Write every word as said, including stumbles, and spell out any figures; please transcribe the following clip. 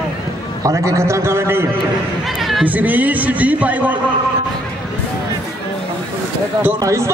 हालांकि खतरा टाला नहीं है। इसी बीच डीप आई बॉल दोनों। इस।